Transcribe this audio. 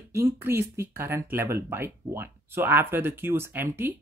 Increase the current level by 1. So after the queue is empty,